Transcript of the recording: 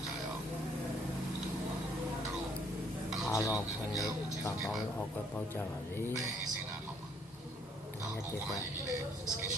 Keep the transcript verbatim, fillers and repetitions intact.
အားလုံးဖွင့်လို့ကံကောင်းအောက်ကပေါက်ကြပါစေ။တညက်တက်က။